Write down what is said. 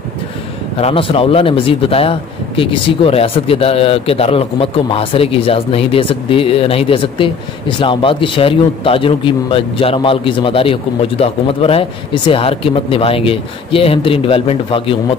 राना सनाउल्लाह ने मज़ीद बताया कि किसी को रियासत के दारुल हुकूमत को मुहासरे की इजाज़त नहीं दे सकते। इस्लामाबाद के शहरियों, ताजरों की जान माल की ज़िम्मेदारी मौजूदा हुकूमत पर है, इसे हर कीमत निभाएंगे। ये अहम तरीन डेवलपमेंट वफाकी हुकूमत।